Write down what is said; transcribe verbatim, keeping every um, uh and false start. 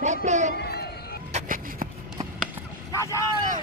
ಮತ್ತು.